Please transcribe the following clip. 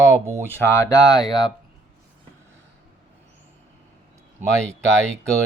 ก็บูชาได้ครับ ไม่ไกลเกิน